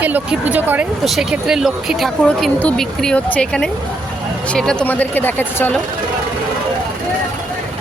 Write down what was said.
লক্ষ্মী পুজো করে, তো সেক্ষেত্রে লক্ষ্মী ঠাকুরও কিন্তু বিক্রি হচ্ছে এখানে, সেটা তোমাদেরকে দেখাচ্ছি, চলো।